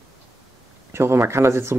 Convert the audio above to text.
Ich hoffe, man kann das jetzt so ein